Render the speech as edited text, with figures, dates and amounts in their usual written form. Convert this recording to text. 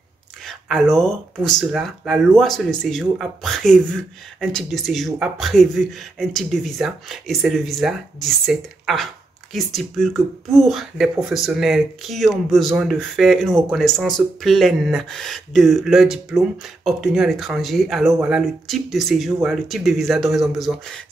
Alors, pour cela, la loi sur le séjour a prévu un type de séjour, a prévu un type de visa, et c'est le visa 17A qui stipule que pour les professionnels qui ont besoin de faire une reconnaissance pleine de leur diplôme obtenu à l'étranger, alors voilà le type de séjour, voilà le type de visa dont ils ont besoin.